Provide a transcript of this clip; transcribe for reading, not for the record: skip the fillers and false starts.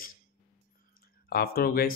After guys.